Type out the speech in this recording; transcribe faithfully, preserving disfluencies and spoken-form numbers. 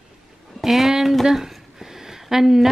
And another.